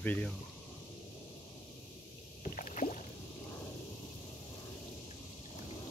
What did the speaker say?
Video.